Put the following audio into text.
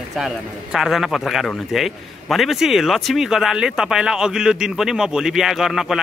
चारजना पत्रकार हुनुहुन्थ्यो है। भनेपछि लक्ष्मी गदालले तपाईँलाई अघिल्लो दिन पनि म भोलि बिहा गर्नको लागि।